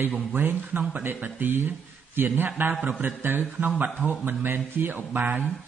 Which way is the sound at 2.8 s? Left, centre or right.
Right.